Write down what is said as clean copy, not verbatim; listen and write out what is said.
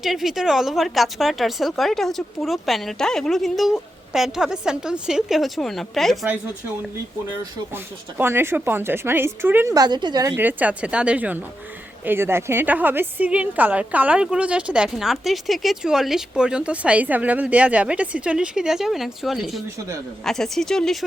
এর ভিতরে all over কাজ করা, টার্সেল করা। এটা হচ্ছে পুরো প্যানেলটা। এগুলো কিন্তু প্যান্ট হবে স্যান্টন সিল্ক, এ হচ্ছে ওড়না। প্রাইস? প্রাইস হচ্ছে অনলি 1550 টাকা। 1550, মানে স্টুডেন্ট বাজেটে যারা ড্রেস চাচ্ছে তাদের জন্য। এই যে দেখেন, এটা হবে sea green colour. কালারগুলো জাস্ট দেখেন, 38 থেকে 44 পর্যন্ত সাইজ অ্যাভেলেবেল দেওয়া যাবে। এটা 46 কি দেওয়া যাবে নাকি 44? 46ও দেওয়া যাবে। আচ্ছা, 46।